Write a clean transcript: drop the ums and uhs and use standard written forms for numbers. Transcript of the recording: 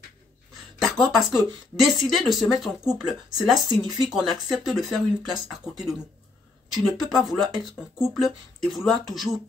D'accord? Parce que décider de se mettre en couple, cela signifie qu'on accepte de faire une place à côté de nous. Tu ne peux pas vouloir être en couple et vouloir toujours